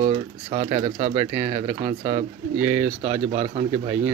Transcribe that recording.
और साथ हैदर साहब बैठे हैं, हैदर खान साहब, ये उस्ताद जब्बार खान के भाई हैं।